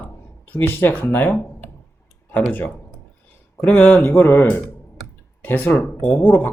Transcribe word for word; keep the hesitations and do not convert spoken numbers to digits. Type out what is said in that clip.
두 개 시제 같나요? 다르죠. 그러면 이거를 that을 of로.